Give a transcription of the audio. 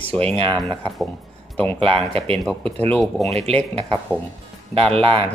สวยงามนะครับผมตรงกลางจะเป็นพระพุทธรูปองค์เล็กๆนะครับผมด้านล่าง